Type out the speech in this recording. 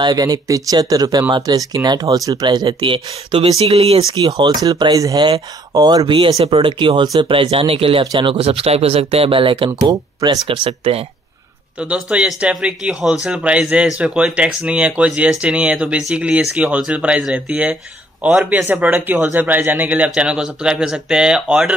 यानी 75 रुपये मात्र इसकी net wholesale price रहती है। तो बेसिकली ये इसकी होलसेल प्राइस है। और भी ऐसे प्रोडक्ट की होलसेल प्राइस जानने के लिए आप चैनल को सब्सक्राइब कर सकते हैं, बेल आइकन को प्रेस कर सकते हैं। तो दोस्तों ये स्टेफ्री की होलसेल प्राइस है, इसमें कोई टैक्स नहीं है, कोई जीएसटी नहीं है। तो बेसिकली इसकी होलसेल प्राइस रहती है। और भी ऐसे प्रोडक्ट की होलसेल प्राइस जानने के लिए आप चैनल को सब्सक्राइब कर सकते हैं, ऑर्डर।